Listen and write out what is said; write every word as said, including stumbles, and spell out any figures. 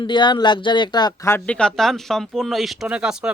Indian luxury একটা খাড্ডি কাতান, সম্পূর্ণ স্টোনে কাজ করা।